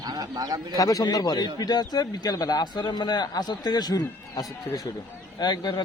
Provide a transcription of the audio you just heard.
খাবে সন্ধ্যার পরে। এই পিঠা হচ্ছে বিকেল বেলা, আসরের মানে আসর থেকে শুরু। আসর থেকে শুরু। একবার।